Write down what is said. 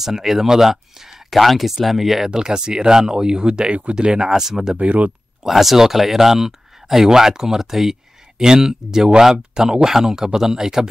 Ciidamada kacaanka Islaamiga ee dalkaasi Iiraan oo Yuhuudda ay ku dileen caasimadda Bayruut. Waxaa sidoo kale Iiraan ay wacad ku martay in jawaabtan ugu xanuunka badan ay ka.